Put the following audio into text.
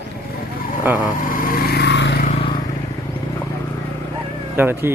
เจ้าหน้าที่